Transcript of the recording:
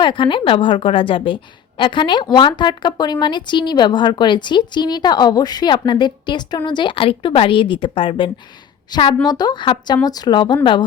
এখানে ব্যবহার করা যাবে। এখানে 1/3 কাপ পরিমাণে চিনি ব্যবহার করেছি। চিনিটা অবশ্যই আপনাদের টেস্ট অনুযায়ী আরেকটু বাড়িয়ে দিতে পারবেন। স্বাদ মতো হাফ চামচ লবণ ব্যবহার।